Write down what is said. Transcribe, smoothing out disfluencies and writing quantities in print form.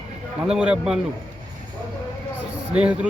నందమూరి అభిమానులు, స్నేహితులు.